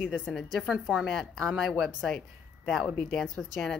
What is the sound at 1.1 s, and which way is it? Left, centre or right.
A woman's voice, centre.